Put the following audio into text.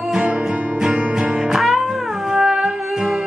Oh.